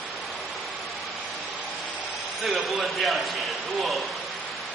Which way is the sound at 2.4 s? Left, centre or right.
Centre.